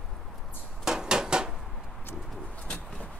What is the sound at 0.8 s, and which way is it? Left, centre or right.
Dishes, centre.